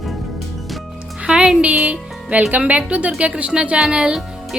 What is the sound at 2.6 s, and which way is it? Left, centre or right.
Speech, right.